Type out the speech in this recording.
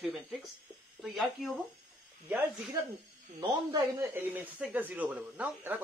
3 metrics. তো ইয়াৰ কি হ'ব? ইয়াৰ যিকেইটা নন ডায়গনেল এলিমেণ্টছ আছে, সেইকেইটা জিৰ' হ'ব লাগিব। নাও এটা।